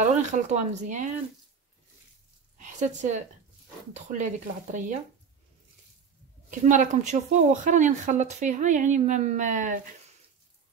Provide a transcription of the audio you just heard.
ضروري نخلطوها مزيان حتى تدخل هذيك العطريه. كيف ما راكم تشوفوا، واخا راني نخلط فيها يعني ما.